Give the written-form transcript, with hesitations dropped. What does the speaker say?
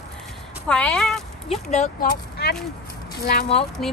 Khỏe, giúp được một anh là một niềm.